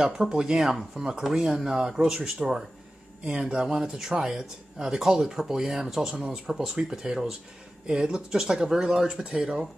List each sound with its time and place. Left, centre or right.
0.0 s speech: centre